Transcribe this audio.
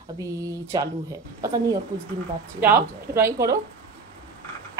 अभी चालू है, पता नहीं और कुछ दिन बाद जाओ ड्राइंग करो।